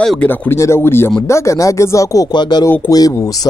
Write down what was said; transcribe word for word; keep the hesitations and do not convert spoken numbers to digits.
Ayogera ku linnya lya William, Daga n'agezaako okwagala okwebuusa.